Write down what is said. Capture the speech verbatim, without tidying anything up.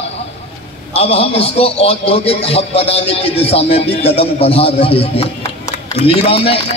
अब हम इसको औद्योगिक हब बनाने की दिशा में भी कदम बढ़ा रहे हैं। रीवा में।